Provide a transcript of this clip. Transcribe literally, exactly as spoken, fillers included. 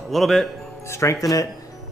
A little bit, strengthen it.